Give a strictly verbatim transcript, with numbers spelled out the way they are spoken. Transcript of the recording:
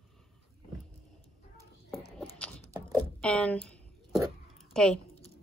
And okay.